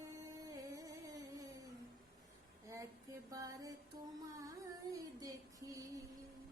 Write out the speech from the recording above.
একবারে তোমায় দেখি।